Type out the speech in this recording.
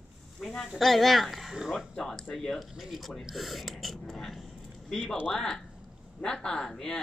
ไม่น่าจะ อร่อยมาก รถจอดซะเยอะไม่มีคนในตึกได้ไงนะฮะ B บอกว่าหน้าต่างเนี่ย